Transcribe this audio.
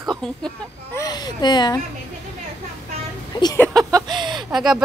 工。对呀。每天都没有上班。那个。